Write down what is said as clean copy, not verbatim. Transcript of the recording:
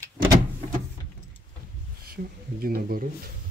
Все, один оборот.